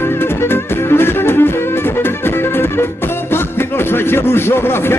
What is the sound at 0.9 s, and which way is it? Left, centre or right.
Music, left.